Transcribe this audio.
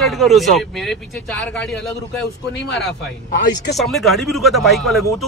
करो सब। मेरे पीछे 4 गाड़ी अलग रुका है, उसको नहीं मारा फाइन। हाँ, इसके सामने गाड़ी भी रुका था बाइक वाले को, वो तो।